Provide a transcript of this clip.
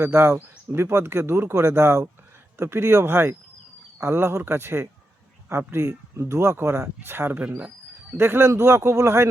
দাও, বিপদকে দূর করে দাও। তো প্রিয় ভাই, আল্লাহর কাছে আপনি দোয়া করা ছাড়বেন না। দেখলেন দোয়া কবুল হয়।